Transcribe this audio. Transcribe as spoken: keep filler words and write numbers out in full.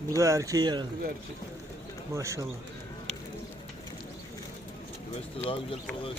Bu da erkeği herhalde. Bu da erkek. Maşallah. Kümeste daha güzel paralar.